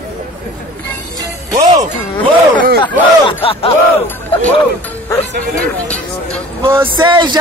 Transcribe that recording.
Uou, uou, uou, uou, uou. Você já.